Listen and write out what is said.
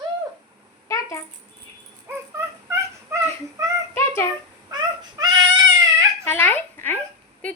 Tata tata. তাহলে আয় আয়। তুই।